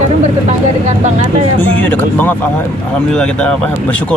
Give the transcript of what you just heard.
Sekarang bertetangga dengan Bang Atta ya, Bang? Iya, deket banget. Alhamdulillah kita bersyukur.